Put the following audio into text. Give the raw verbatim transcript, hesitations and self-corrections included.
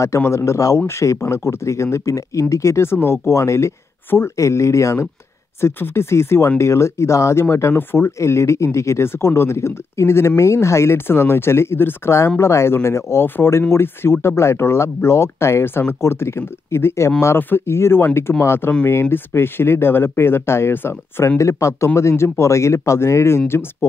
മാറ്റം വന്നിട്ടുണ്ട്. റൗണ്ട് ഷേപ്പാണ് കൊടുത്തിരിക്കുന്നത്. പിന്നെ ഇൻഡിക്കേറ്റേഴ്സ് നോക്കുവാണെങ്കിൽ full L E D ആണ്. Six fifty C C വണ്ടികൾ ഇതാദ്യമായിട്ടാണ് full L E D indicators കൊണ്ടുവന്നിരിക്കുന്നത്. ഇനി ഇതിന്റെ മെയിൻ ഹൈലൈറ്റ്സ് എന്താണെന്ന് വെച്ചാൽ ഇതൊരു സ്ക്രാംബ്ലർ ആയതുകൊണ്ട് തന്നെ ഓഫ് റോഡിനും കൂടി സ്യൂട്ടബിൾ ആയിട്ടുള്ള ബ്ലോക്ക് ടയേഴ്സ് ആണ് കൊടുത്തിരിക്കുന്നത്. ഇത് M R F ഈ ഒരു വണ്ടിക്ക് മാത്രം വേണ്ടി സ്പെഷ്യലി ഡെവലപ്പ് ചെയ്ത ടയേഴ്സ് ആണ്. ഫ്രണ്ടിൽ പത്തൊമ്പത് ഇഞ്ചും പുറകിൽ പതിനേഴ് ഇഞ്ചും.